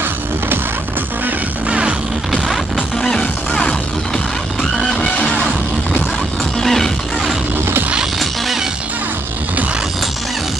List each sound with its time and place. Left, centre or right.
1.7 s music: right
2.3 s music: centre
4.7 s music: centre
6.6 s music: centre